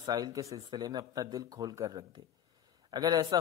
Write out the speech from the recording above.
मसाइल के सिलसिले में अपना दिल खोल कर रख दे। अगर ऐसा।